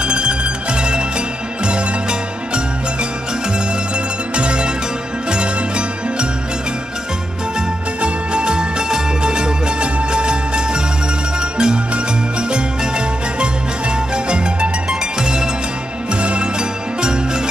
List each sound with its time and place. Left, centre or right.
0.0 s music: right
8.0 s music: right
16.1 s music: right